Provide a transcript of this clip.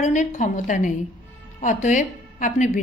ক্ষমতা নেই, অতএব আপনি।